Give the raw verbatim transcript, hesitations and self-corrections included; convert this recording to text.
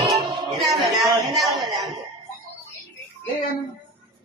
Hinaan mo lang, hinaan mo lang. Eh, ano?